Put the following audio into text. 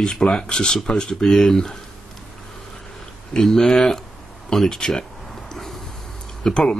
These blacks are supposed to be in there. I need to check. The problem